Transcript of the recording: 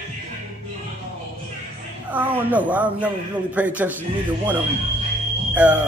I don't know. I've never really paid attention to neither one of them.